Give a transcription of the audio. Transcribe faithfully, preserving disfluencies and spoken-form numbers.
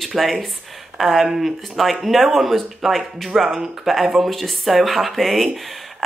Place. Um, like no one was like drunk, but everyone was just so happy.